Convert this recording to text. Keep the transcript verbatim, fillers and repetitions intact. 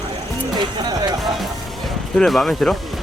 그래, 마음에 들어?